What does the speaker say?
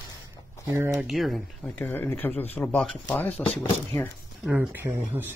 your gear in. And it comes with this little box of flies. Let's see what's in here. Okay, let's